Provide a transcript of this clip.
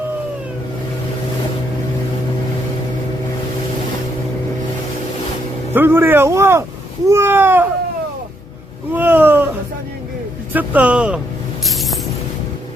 돌고래야, 우와! 우와! 우와! 미쳤다.